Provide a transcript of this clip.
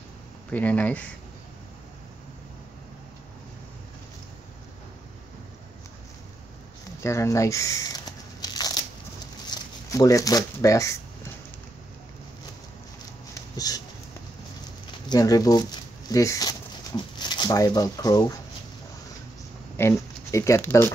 Pretty nice. Got a nice bulletproof vest, which you can remove this by Velcro, and it got Velcro.